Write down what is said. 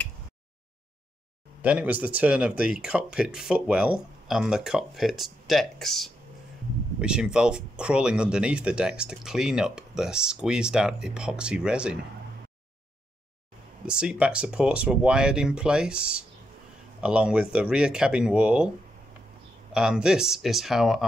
Then it was the turn of the cockpit footwell and the cockpit decks, which involved crawling underneath the decks to clean up the squeezed out epoxy resin. The seatback supports were wired in place, along with the rear cabin wall, and this is how